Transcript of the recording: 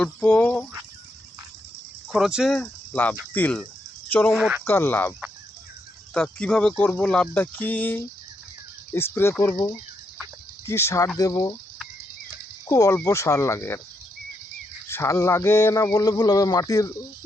অল্প খরচে লাভ, তিল চমৎকার লাভ। তা কিভাবে করব লাভটা, কি স্প্রে করব, কি সার দেব? খুব অল্প সার লাগে। এর সার লাগে না বললে ভুল হবে, মাটির।